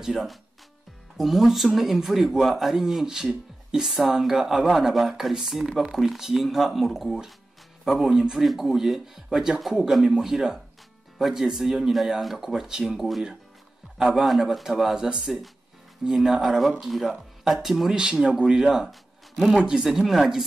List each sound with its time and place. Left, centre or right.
0.0 s speech: centre
19.9 s speech: centre